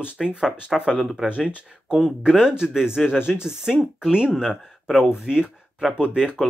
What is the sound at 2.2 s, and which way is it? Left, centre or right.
Speech, centre.